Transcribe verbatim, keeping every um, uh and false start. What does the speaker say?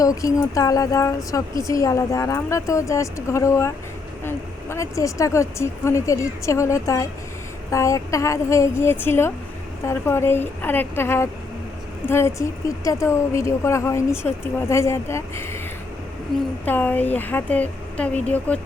শৌখিনতা আলাদা, সব কিছুই আলাদা। আর আমরা তো জাস্ট ঘরোয়া মানে চেষ্টা করছি, ক্ষণিকের ইচ্ছে হলো তাই তাই একটা হাত হয়ে গিয়েছিল, তারপরেই আর একটা হাত ধরেছি। পিঠটা তো ভিডিও করা হয়নি সত্যি কথা যেটা, তাই হাতেরটা ভিডিও।